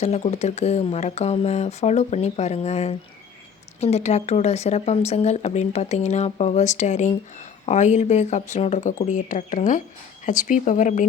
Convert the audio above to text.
கொடுத்துருக்கு. மறக்காமல் ஃபாலோ பண்ணி பாருங்கள். இந்த டிராக்டரோட சிறப்பம்சங்கள் அப்படின்னு பார்த்தீங்கன்னா power steering, oil break ஆப்ஷனோட இருக்கக்கூடிய டிராக்டருங்க. ஹெச்பி பவர் அப்படின்னு.